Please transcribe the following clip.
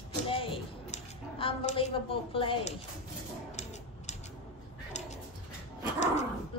Play. Unbelievable play.